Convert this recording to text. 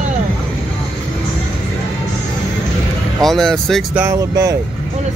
On that $6 bet.